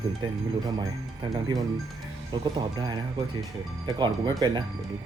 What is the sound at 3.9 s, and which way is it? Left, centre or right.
Speech, centre.